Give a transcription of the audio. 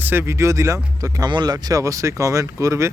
সে video দিলাম, তো কেমন লাগছে অবশ্যই কমেন্ট করবে।